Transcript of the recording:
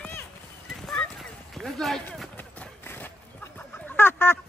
Red light.